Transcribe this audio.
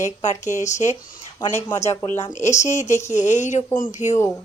Lake পার্কে এসে অনেক মজা করলাম। এসেই দেখি এই রকম ভিউ।